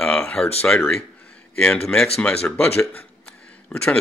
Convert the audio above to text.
Hard Cidery, and to maximize our budget, we're trying to